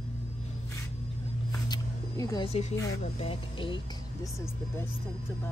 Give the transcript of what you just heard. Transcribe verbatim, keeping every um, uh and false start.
You guys, if you have a backache, this is the best thing to buy.